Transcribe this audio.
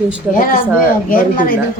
ಎಷ್ಟು ಅದಕ್ಕೆ ಸಹ ಬರುವುದಿಲ್ಲ.